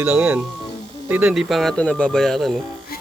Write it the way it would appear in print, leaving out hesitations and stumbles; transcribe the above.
Lang yan. Tita, hindi pa nga ito nababayaran, no?